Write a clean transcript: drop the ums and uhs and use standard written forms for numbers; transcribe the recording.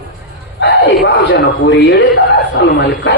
बावशाना पोरी येडे तर मला काय.